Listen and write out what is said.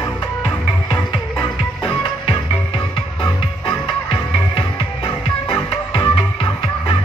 (no speech)